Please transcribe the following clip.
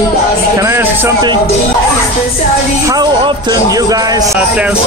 Can I ask something? How often you guys dance?